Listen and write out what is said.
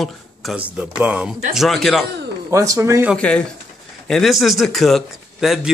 Because the bum drunk it all. Oh, that's for me? Okay. And this is the cook, that beautiful.